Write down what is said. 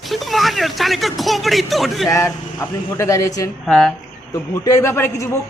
Sir, আপনি ভোটে দাঁড়িয়েছেন। হ্যাঁ। তো ভোটের ব্যাপারে কিছু।